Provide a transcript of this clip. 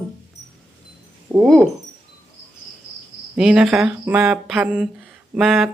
อู้ นี่นะคะ มาพันมา